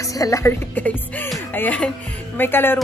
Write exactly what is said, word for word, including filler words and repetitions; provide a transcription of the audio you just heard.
Si Alaric, guys. Ayan. May kalaro.